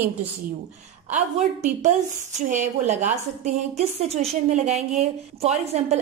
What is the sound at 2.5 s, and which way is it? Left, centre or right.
A woman's voice, right.